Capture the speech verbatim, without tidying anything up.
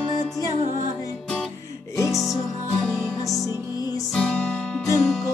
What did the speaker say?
नदियाँ हैं, एक सुहानी हंसी से दिन को।